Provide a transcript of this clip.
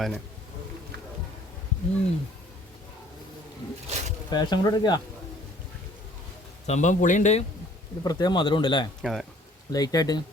അതിന് passion fruit എടുക്കുക. സംഭവം പുളിയുണ്ട്, ഒരു പ്രത്യേക മധുരമുണ്ട് അല്ലേ? അതെ. ലൈറ്റായിട്ട്.